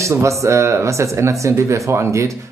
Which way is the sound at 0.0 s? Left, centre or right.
Right.